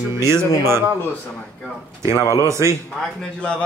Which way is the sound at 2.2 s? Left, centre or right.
Left.